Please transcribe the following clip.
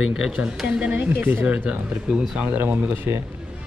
Drink आहे. चंदन आणि केसर. केसरचा. तर पिऊन सांग जरा मम्मी कशी आहे.